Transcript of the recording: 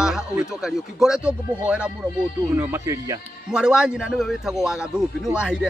Ũgwĩtwo Kariũki, ngoretwo ngĩmũhoera mũno mũndũ ũyũ. Mũno makĩria. Mwarĩ wa nyina nĩwe wĩtagwo wa Gathũmbi, nĩwe waheire.